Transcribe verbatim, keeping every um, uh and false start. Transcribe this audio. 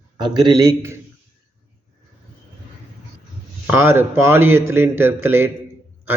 Acrylic. ஆறு polyethylene டெரெப்தலேட்.